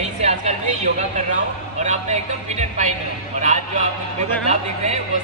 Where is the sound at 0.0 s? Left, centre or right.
Right.